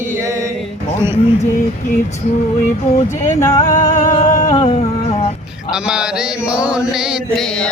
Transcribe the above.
মন যে কিছুই বোঝে না। আমার মনেতে।